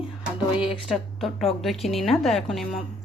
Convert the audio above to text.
দই এক্সট্রা তো টক দই কিনি না, তাই এখন এই।